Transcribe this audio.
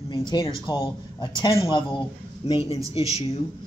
Maintainers call a 10-level maintenance issue.